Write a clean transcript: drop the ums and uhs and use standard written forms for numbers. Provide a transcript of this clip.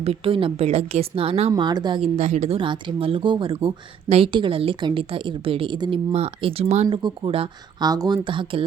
ಬಿಟ್ಟು ಇನ್ನು ಬೆಳಗ್ಗೆ ಸ್ನಾನ ಮಾಡಿದಾಗಿಂದ ಹಿಡಿದು ರಾತ್ರಿ ಮಲಗೋವರೆಗೂ ನೈಟಿಗಳಲ್ಲಿ ಖಂಡಿತ ಇರಬೇಡಿ. ಇದು ನಿಮ್ಮ ಯಜಮಾನ್ರಿಗೂ ಕೂಡ ಆಗುವಂತಹ.